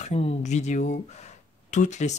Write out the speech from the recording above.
Une vidéo toutes les